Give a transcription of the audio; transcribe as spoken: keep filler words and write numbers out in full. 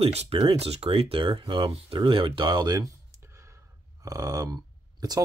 The experience is great there. Um, they really have it dialed in. Um, it's all.